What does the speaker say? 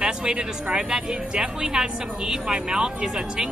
Best way to describe that, it definitely has some heat. My mouth is a